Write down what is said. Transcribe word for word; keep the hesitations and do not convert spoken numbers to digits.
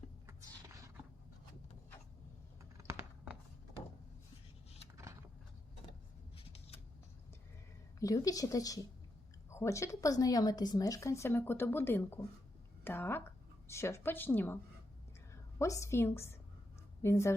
Любі читачі, хочете познайомитись з мешканцями котобудинку? Так? Що ж, почнімо. Ось Сфінкс. Він завжди